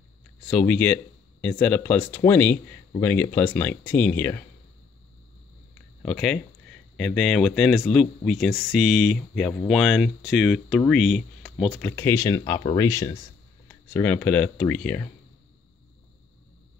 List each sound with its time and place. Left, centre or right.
0.4 s speech: centre
6.0 s speech: centre